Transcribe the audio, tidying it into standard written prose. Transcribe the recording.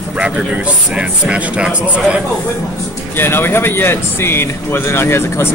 Raptor boosts and smash attacks and so on. Yeah, now we haven't yet seen whether or not he has a custom.